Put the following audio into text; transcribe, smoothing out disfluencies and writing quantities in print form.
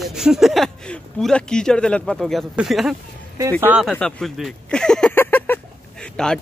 पूरा कीचड़ से लथपथ हो गया सब यार। साफ है सब कुछ देख।